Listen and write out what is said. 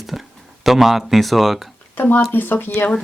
Томатний сок. Томатний сок є. От.